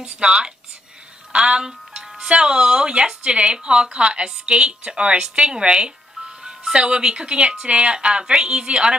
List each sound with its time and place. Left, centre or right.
0.0 s speech: right